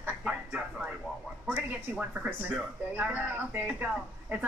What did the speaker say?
I definitely want one. We're going to get you one for Christmas. There you go. Right, there you go. It's